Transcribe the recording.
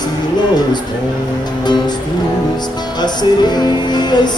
Os monstros, as sereias.